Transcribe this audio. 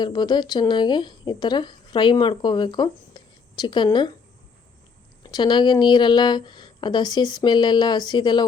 ಇರ್ಬೋದು, ಚೆನ್ನಾಗಿ ಈ ಥರ ಫ್ರೈ ಮಾಡ್ಕೋಬೇಕು ಚಿಕನ್ನ. ಚೆನ್ನಾಗಿ ನೀರೆಲ್ಲ ಅದು ಹಸಿ ಸ್ಮೆಲ್ಲೆಲ್ಲ ಹಸಿದೆಲ್ಲ.